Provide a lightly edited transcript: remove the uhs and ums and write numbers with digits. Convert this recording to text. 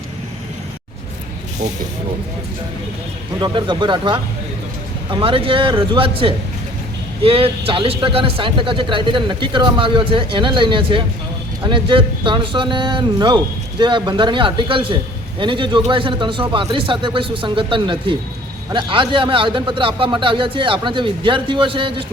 Okay, role. હું doctor Gabbar Rathwa. અમારે જે રજૂઆત છે એ 40% અને 60% જે ક્રાઇટેરિયા નક્કી કરવામાં આવ્યો છે એને લઈને છે અને જે 309 જે બંધારણીય આર્ટિકલ છે એની જે જોગવાઈ છે ને 335 સાથે કોઈ સુસંગતતા નથી. અને આ જે અમે આવેદનપત્ર આપવા માટે આવ્યા છીએ, આપણા જે વિદ્યાર્થીઓ છે, જે.